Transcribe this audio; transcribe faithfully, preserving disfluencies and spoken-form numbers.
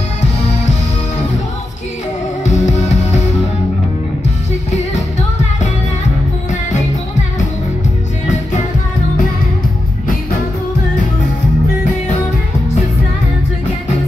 J'ai qu'une.